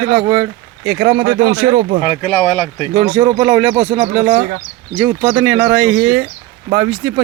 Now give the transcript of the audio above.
लागवड एकरामध्ये 200 रोपं. फळकं लावायला लागतंय. 200 रोपं लावल्यापासून आपल्याला जे उत्पादन येणार आहे हे 22 ते